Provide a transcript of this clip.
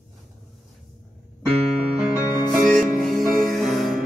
Sitting here.